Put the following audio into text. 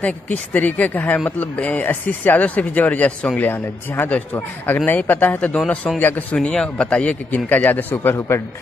कि किस तरीके का है, मतलब आशीष यादव से भी ज़बरदस्त सॉन्ग ले आना। जी हाँ दोस्तों, अगर नहीं पता है तो दोनों सॉन्ग जाकर सुनिए और बताइए कि किनका ज़्यादा सुपर हुपर।